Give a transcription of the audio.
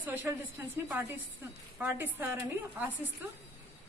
Social distance ని పాటిస్తారని ఆశిస్తూ.